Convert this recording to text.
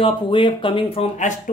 Of wave coming from S to